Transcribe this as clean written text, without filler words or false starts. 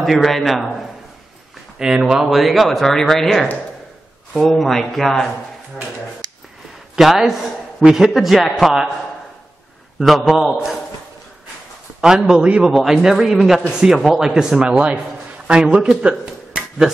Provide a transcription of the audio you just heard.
Do right now. And well, there you go. It's already right here. Oh my God. Guys, we hit the jackpot. The vault. Unbelievable. I never even got to see a vault like this in my life. I mean, look at the